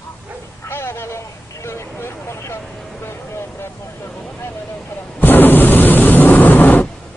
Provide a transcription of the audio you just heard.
Kara balon kilo 4 konuşan 24 kilometre atmosfer balon hemen ön tarafta.